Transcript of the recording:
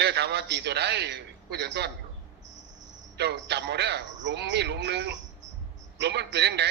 ถามว่าตีตัวใด ผู้จัดต้น เจ้าจำเอาเด้อ หลุมมีหลุมหนึ่ง หลุมมันเป็นจั่งใด